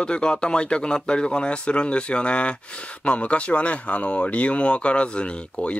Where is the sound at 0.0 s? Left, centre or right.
Centre.